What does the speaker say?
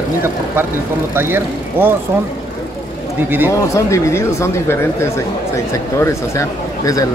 Por parte del pueblo taller o son divididos? No, son divididos, son diferentes sectores, o sea, desde